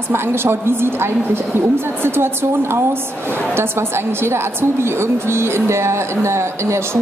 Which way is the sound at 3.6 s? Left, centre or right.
Right.